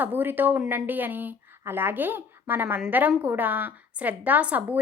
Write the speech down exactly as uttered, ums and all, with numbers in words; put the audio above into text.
సబూరితో ఉండండి అని. అలాగే మనమందరం కూడా శ్రద్ధ సబూరి.